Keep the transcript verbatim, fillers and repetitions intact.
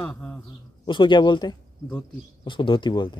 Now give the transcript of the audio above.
हाँ हाँ हाँ। उसको क्या बोलते हैं? धोती। उसको धोती बोलते हैं।